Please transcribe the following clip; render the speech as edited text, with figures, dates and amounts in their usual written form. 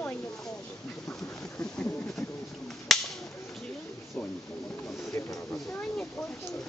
Соніком. Соніком.